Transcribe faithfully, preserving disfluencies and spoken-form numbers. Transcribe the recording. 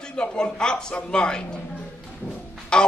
Upon hearts and mind.